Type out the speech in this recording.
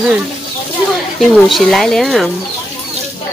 Nhưng mù xì lái lấy.